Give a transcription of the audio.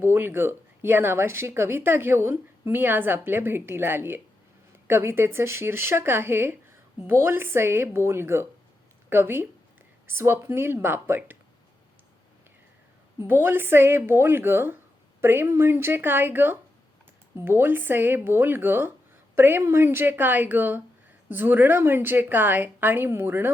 बोल ग या नावाची कविता घेऊन मी आज आपल्या भेटीला आली आहे. कवितेचं शीर्षक आहे बोल सये बोल ग. कवी स्वप्नील बापट. बोल सये बोल ग, प्रेम म्हणजे काय ग? बोल सये बोल ग, प्रेम म्हणजे काय ग? झुरणं म्हणजे काय आणि मुरणं.